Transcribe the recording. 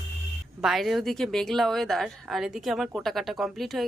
বাইরে ওদিকে মেঘলা ওয়েদার, আর এদিকে আমার কোটা কাটা কমপ্লিট হয়ে।